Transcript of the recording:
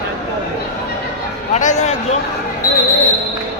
পাঠাই দেন একজন।